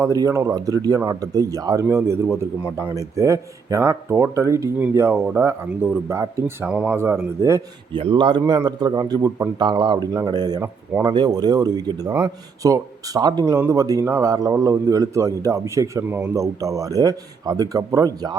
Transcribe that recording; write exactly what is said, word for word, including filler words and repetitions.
மாதிரியான ஒரு அதிரடியான ஆட்டத்தை யாருமே வந்து எதிர்பார்த்துருக்க மாட்டாங்க நேற்று. ஏன்னா டோட்டலி டீம் இந்தியாவோட அந்த ஒரு பேட்டிங் செம மாசாக இருந்தது. எல்லாருமே அந்த இடத்துல கான்ட்ரிபியூட் பண்ணிட்டாங்களா அப்படின்லாம் கிடையாது. ஏன்னா போனதே ஒரே ஒரு விக்கெட்டு தான். ஸோ ஸ்டார்டிங்கில் வந்து பார்த்திங்கன்னா வேறு லெவலில் வந்து வெளுத்து வாங்கிட்டு அபிஷேக் சர்மா வந்து அவுட் ஆவார். அதுக்கப்புறம்.